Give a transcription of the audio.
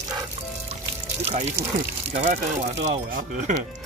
卢卡一副，你赶快喝完，喝完我要喝。